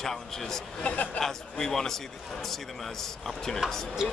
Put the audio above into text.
Challenges as we want to see them as opportunities.